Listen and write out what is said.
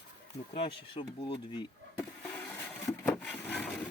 Ну, краще, щоб було дві.